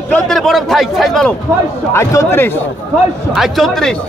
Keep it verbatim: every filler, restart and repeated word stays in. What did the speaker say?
চৌত্রিশ বড় size, size ভালো। আর চৌত্রিশ, আর চৌত্রিশ।